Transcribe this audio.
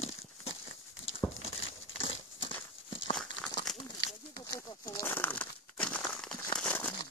А где-то только что ловили?